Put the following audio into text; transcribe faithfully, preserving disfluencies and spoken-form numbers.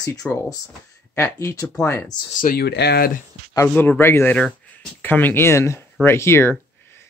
Maxitrols at each appliance. So you would add a little regulator coming in right here.